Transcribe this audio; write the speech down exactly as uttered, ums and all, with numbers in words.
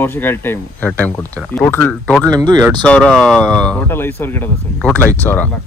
ವರ್ಷಕ್ಕೆ ಎರಡು ಟೈಮ್. ಎರಡು ಟೈಮ್ ಕೊಡ್ತೀರಾ. ಟೋಟಲ್ ಟೋಟಲ್ ನಿಮ್ಮದು ಎರಡು ಸಾವಿರ? ಟೋಟಲ್ ಐದು ಸಾವಿರ ಗಿಡ ಅದ ಸ್ವಾಮಿ. ಟೋಟಲ್ ಐದು ಸಾವಿರ.